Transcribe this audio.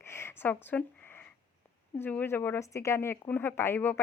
চাওকচোন, জোৰ জবৰদস্তিকৈ আনি একো নহয়, পাৰিব।